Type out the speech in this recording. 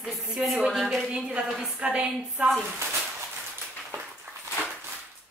Descrizione con gli ingredienti, data di scadenza. Sì.